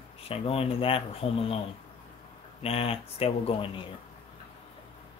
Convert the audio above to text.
Should I go into that or Home Alone? Nah, instead we'll go in here.